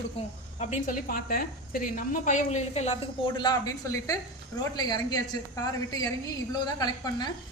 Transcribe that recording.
கொடுக்கும் அப்படின்னு சொல்லி பார்த்தேன். சரி, நம்ம பையன் பிள்ளைகளுக்கு எல்லாத்துக்கும் போடலாம் அப்படின்னு சொல்லிட்டு ரோட்டில் இறங்கியாச்சு. காரை விட்டு இறங்கி இவ்வளோ தான் கலெக்ட் பண்ணேன்.